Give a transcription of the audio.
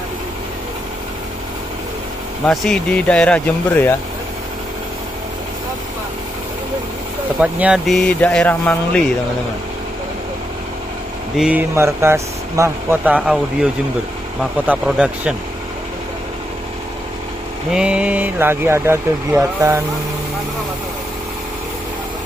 Masih di daerah Jember ya. Tepatnya di daerah Mangli teman-teman. Di markas Mahkota Audio Jember, Mahkota Production. Ini lagi ada kegiatan.